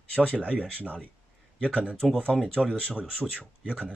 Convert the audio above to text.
消息来源是哪里？也可能中国方面交流的时候有诉求，也可能。